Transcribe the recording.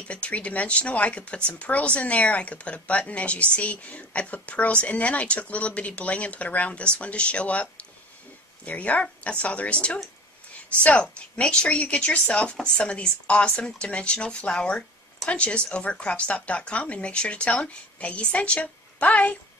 It three-dimensional. I could put some pearls in there. I could put a button, as you see. I put pearls, and then I took little bitty bling and put around this one to show up. There you are. That's all there is to it. So make sure you get yourself some of these awesome dimensional flower punches over at cropstop.com, and make sure to tell them Peggy sent you. Bye.